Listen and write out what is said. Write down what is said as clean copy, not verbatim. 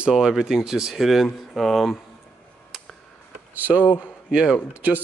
Everything's just hidden. So yeah, just.